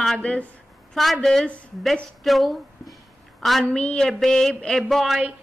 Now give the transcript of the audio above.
Fathers, bestow on me a babe, a boy.